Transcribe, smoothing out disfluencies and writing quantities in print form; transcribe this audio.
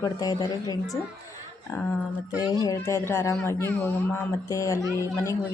ಕೊಡ್ತಾ ಇದ್ದಾರೆ ಫ್ರೆಂಡ್ಸು. ಮತ್ತು ಹೇಳ್ತಾಯಿದ್ರು, ಆರಾಮಾಗಿ ಹೋಗಮ್ಮ, ಮತ್ತು ಅಲ್ಲಿ ಮನೆಗೆ ಹೋಗಿ.